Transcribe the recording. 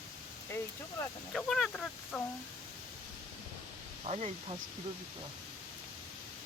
에이, 쪼그라드네. 쪼그라들었어. 아니야, 이제 다시 길어질 거야.